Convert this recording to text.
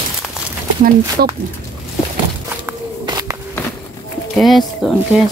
Ngentup. Guys, tuh guys.